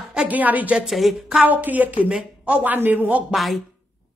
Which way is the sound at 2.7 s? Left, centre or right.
Right.